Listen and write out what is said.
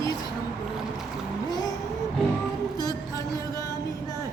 한 번쯤 해본 듯한 예감이 날.